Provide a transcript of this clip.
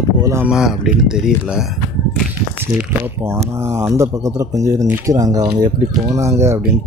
போகலாமா அப்படின்னு தெரியல. சரி பார்ப்போம். ஆனால் அந்த பக்கத்தில் கொஞ்சம் பேர் நிற்கிறாங்க, அவங்க எப்படி போனாங்க அப்படின்னு.